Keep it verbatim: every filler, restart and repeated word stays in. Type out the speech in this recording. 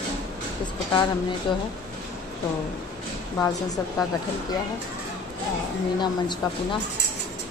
इस प्रकार हमने जो है तो बाल संसद का गठन किया है। मीना मंच का पुनः।